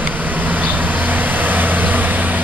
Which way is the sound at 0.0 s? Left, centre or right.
Right.